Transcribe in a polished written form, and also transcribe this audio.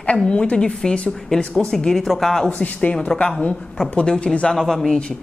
É muito difícil eles conseguirem trocar o sistema, trocar ROM para poder utilizar novamente.